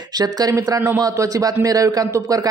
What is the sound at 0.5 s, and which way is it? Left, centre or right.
Speech, right.